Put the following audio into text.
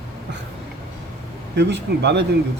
내고 싶은 마음에 드는 게.